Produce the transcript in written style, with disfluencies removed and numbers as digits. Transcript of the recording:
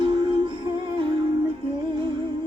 In hand again.